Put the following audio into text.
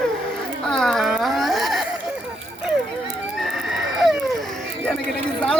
எனக்கு இன்னைக்கு சால.